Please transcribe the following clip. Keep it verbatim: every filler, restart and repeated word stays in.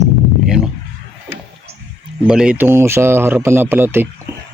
Ayan o. Bali itong sa harapan na palatik.